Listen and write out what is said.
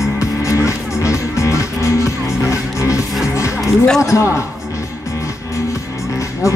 うわった。